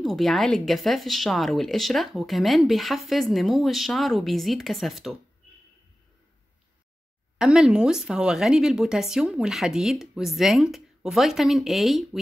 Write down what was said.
وبيعالج جفاف الشعر والقشرة، وكمان بيحفز نمو الشعر وبيزيد كثافته. أما الموز فهو غني بالبوتاسيوم والحديد والزنك وفيتامين A.